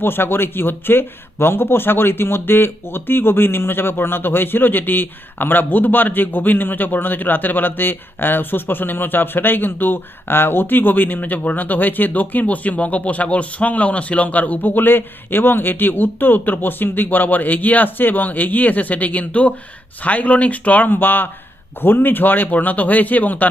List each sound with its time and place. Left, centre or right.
0.0 s speech: left